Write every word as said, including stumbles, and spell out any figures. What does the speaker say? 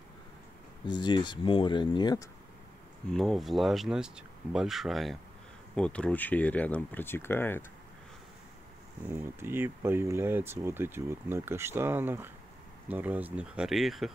Здесь моря нет, но влажность большая. Вот ручей рядом протекает. Вот, и появляются вот эти вот на каштанах, на разных орехах.